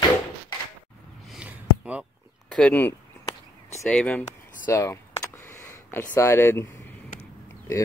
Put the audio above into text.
Well, couldn't save him, so I decided if